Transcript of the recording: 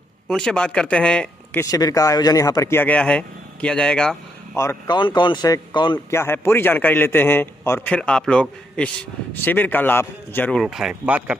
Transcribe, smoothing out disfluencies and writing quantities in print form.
उनसे बात करते हैं किस शिविर का आयोजन यहाँ पर किया गया है, किया जाएगा और कौन कौन से कौन क्या है, पूरी जानकारी लेते हैं और फिर आप लोग इस शिविर का लाभ ज़रूर उठाएं। बात करते।